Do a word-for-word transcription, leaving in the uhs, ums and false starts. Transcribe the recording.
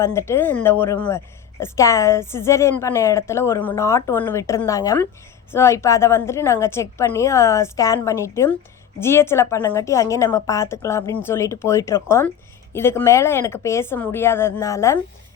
வந்துட்டு இந்த ஒரு ஸ்கே சிசேரியன் பண்ண இடத்துல ஒரு நாட் ஒன்று விட்டுருந்தாங்க. ஸோ இப்போ அதை வந்துட்டு நாங்கள் செக் பண்ணி ஸ்கேன் பண்ணிவிட்டு ஜிஹெச்சில் பண்ணங்காட்டி அங்கேயே நம்ம பார்த்துக்கலாம் அப்படின்னு சொல்லிட்டு போயிட்டுருக்கோம். இதுக்கு மேலே எனக்கு பேச முடியாததுனால.